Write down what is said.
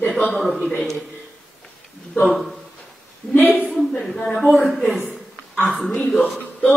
De todos los niveles. Don Nelson Vergara Bórquez ha asumido.